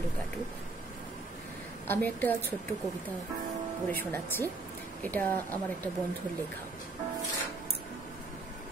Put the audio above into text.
কাটুক। আমি একটা ছোট্ট কবিতা পড়ে শোনাচ্ছি, এটা আমার একটা বন্ধুর লেখা।